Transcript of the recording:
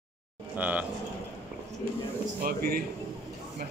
Ha. Biri.